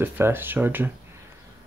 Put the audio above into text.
The fast charger.